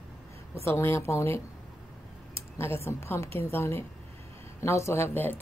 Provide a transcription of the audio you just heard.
with a lamp on it. And I got some pumpkins on it. And I also have that